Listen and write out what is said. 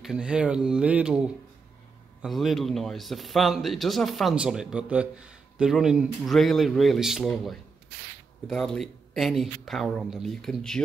You can hear a little noise. The fan, it does have fans on it, but they're running really, really slowly with hardly any power on them. You can